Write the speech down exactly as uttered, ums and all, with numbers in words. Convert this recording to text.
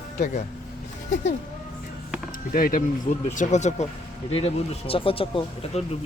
টাকা। এটা এটা বহুত বেশি। Choco choco. এটা এটা বহুত বেশি। Choco choco. এটা তো।